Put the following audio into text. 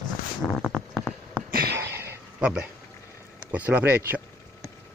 Vabbè, questa è la freccia.